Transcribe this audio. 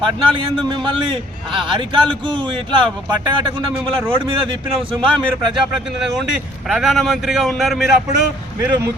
14 ఏళ్ళు మిమ్మల్ని అరికాలకు ఇట్లా బట్టగట్టకుండా మిమ్మల్ని రోడ్డు మీద తిప్పినాం సుమా. మీరు ప్రజాప్రతినిధిగా ఉండి ప్రధానమంత్రిగా ఉన్నారు. మీరు అప్పుడు మీరు.